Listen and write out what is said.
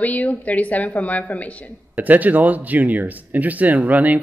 W37 for more information. Attention all juniors interested in running.